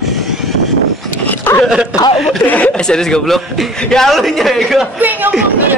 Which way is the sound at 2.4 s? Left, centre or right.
Left.